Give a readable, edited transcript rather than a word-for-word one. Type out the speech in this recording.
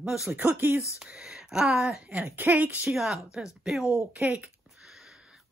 Mostly cookies, and a cake. She got this big old cake.